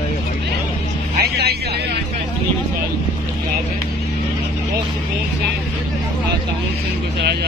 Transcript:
अपनी मिसाल आप है, बहुत सुकून से तहम्मुल से इनको चलाया।